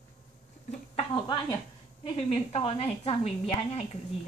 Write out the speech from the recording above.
To quá nhỉ. Miếng to này sang mình bé ngay kiểu gì.